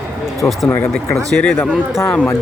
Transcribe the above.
చూస్తున్నారు కదా, ఇక్కడ చేరేదంతా.